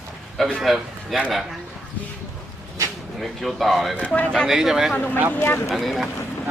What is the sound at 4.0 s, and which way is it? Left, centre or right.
Speech, left.